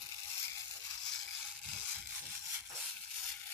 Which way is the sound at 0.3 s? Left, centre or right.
Left.